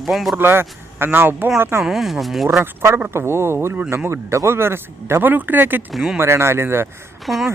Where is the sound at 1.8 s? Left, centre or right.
Centre.